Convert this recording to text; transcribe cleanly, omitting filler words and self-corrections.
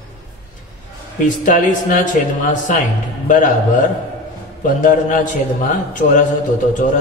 45ના છેદમાં 60 બરાબર 15ના છેદમાં ચોરસ હતું, તો ચોરસ.